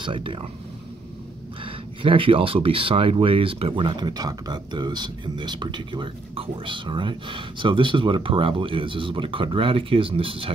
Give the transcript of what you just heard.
Upside down. It can actually also be sideways, but we're not going to talk about those in this particular course, all right? So this is what a parabola is, this is what a quadratic is, and this is how